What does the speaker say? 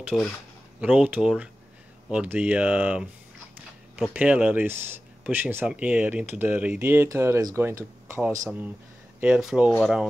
rotor or the propeller is pushing some air into the radiator, is going to cause some airflow around.